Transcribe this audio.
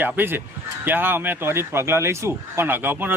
આપી છે કે હા, અમે ત્વરિત પગલાં લઈશું, પણ અગાઉ પણ.